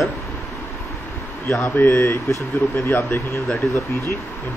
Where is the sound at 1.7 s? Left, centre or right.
Left.